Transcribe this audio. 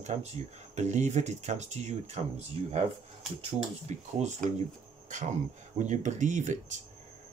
Come to you. Believe it, it comes to you, it comes. You have the tools because when you believe it,